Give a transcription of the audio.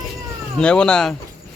নেবো না।